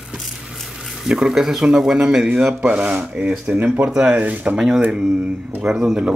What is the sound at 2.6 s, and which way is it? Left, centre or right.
Speech, right.